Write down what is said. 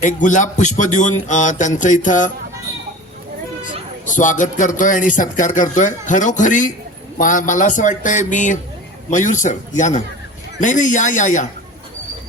एक गुलाब पुष्प देऊन त्यांचं इथं स्वागत करतोय आणि सत्कार करतोय. खरोखरी मला असं वाटतंय, मी मयूर सर या ना. नाही नाही, या या या.